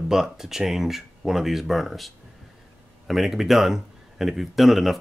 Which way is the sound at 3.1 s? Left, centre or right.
Centre.